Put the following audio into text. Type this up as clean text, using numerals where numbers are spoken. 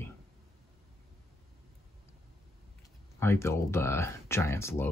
I like the old Giants logo.